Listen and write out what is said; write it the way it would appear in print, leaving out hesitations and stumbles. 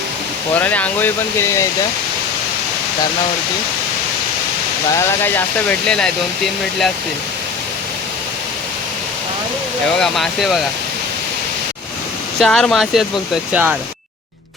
पोराने आंघोळी पण केली नाही इथं धरणावरती. गळाला काय जास्त भेटले नाही, दोन तीन भेटले असतील. हे बघा मासे बघा, चार मासे आहेत फक्त, चार.